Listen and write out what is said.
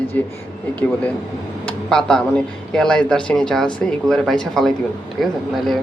যে কি বলে পাতা, মানে এলাচ দারচিনি যা আছে এগুলারে বাইছা ফালাই দিবেন, ঠিক আছে? নাহলে।